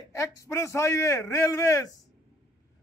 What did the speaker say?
Express highway, railways.